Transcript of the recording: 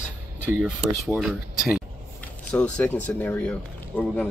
To your freshwater tank. So second scenario, what we're gonna